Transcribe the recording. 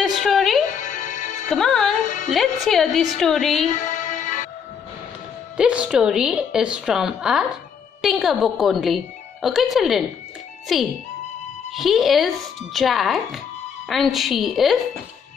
The story? Come on, let's hear the story. This story is from our Tinker book only. Okay, children. See, he is Jack and she is